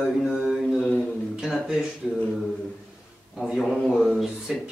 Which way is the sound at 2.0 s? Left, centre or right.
Centre.